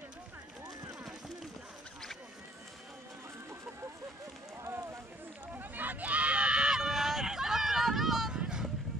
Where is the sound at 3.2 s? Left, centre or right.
Right.